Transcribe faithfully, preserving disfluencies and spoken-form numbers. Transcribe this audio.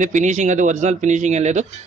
Finishing అది original finishing ఏం లేదు.